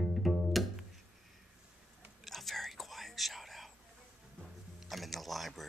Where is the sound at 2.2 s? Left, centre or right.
Centre.